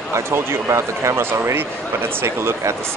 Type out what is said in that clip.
I told you about the cameras already, but let's take a look at the